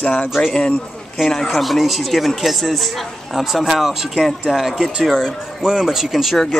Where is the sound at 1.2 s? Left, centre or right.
Centre.